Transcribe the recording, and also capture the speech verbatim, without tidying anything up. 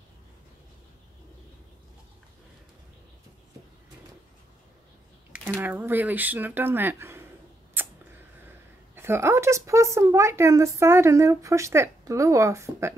And I really shouldn't have done that. I thought, I'll just pour some white down the side and they'll push that blue off, but